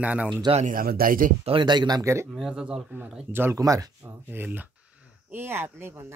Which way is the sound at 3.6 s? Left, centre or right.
Right.